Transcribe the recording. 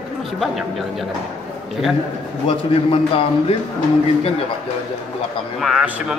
Masih banyak jalan-jalannya, ya kan? Buat Sudirman Thamrin memungkinkan nggak Pak jalan-jalan belakangnya? Masih.